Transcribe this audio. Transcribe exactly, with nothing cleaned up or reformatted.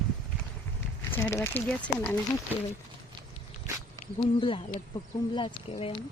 ઝાડવા થઈ ગયા છે ને, આને શું કહેવાય? ભૂંભલા, લગભગ ભૂંભલા જ કહેવાય આને.